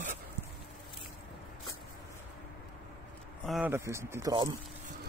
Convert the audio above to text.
Ah, dafür sind die Trauben.